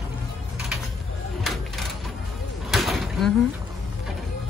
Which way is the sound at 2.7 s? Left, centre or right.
Centre.